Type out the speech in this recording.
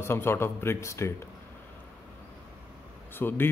some sort of bricked state. So